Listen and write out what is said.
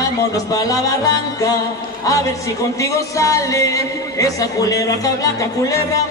Vámonos pa' la barranca, a ver si contigo sale esa culebra blanca culebra.